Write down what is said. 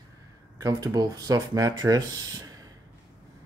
Comfortable soft mattress.